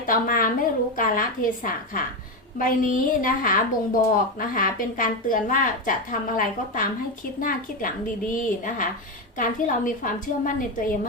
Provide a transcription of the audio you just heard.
ต่อมาไม่รู้กาลเทศะค่ะ ใบนี้นะคะบ่งบอกนะคะเป็นการเตือนว่าจะทำอะไรก็ตามให้คิดหน้าคิดหลังดีๆนะคะ การที่เรามีความเชื่อมั่นในตัวเอง